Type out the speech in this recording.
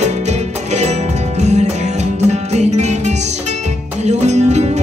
Cargando penas al hombro.